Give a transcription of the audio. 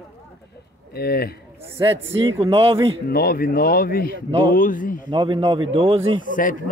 É. 759 99 12 9912 7.